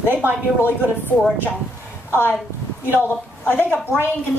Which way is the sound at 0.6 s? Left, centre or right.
Left.